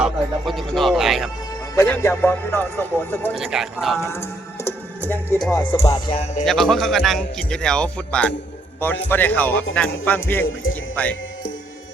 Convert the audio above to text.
คนอยู่ข้างนอกหลายครับ ก็ยังอยากบอกพี่น้องสมบูรณ์สักคน บรรยากาศข้างนอกครับ ยังคิดหอดสบาดยางเด้ แต่บางคนเขาก็นั่งกินอยู่แถวฟุตบาทบ่ได้เข้าครับนั่งฟังเพลงไปกินไป